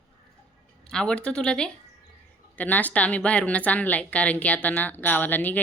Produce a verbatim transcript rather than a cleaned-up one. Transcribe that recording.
आवडतं तुला ते? तर नाश्ता आम्ही बाहेरूनच आणलाय, कारण की आता ना गावाला निघायचं.